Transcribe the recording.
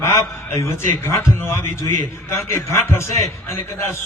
બાપ, આવી વચ્ચે ગાંઠ ન આવી જોઈએ, કારણ કે ગાંઠ હશે અને કદાચ.